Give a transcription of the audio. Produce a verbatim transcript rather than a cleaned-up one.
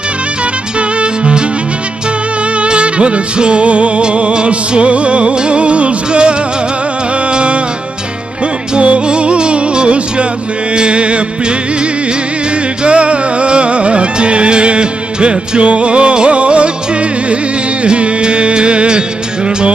Ωρε σώσους γάμους κι αν πήγατε τέτοιο.